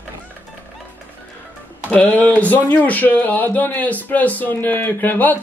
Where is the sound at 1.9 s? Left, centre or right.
Centre.